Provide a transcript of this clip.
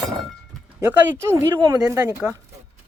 여기까지 쭉 밀고 오면 된다니까.